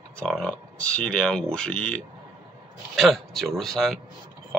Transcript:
早上7:51，93。